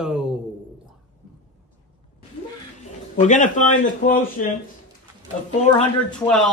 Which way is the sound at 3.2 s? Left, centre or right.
Left.